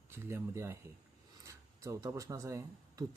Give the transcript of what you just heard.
जिल्ह्यामध्ये आहे. चौथा प्रश्न असा आहे.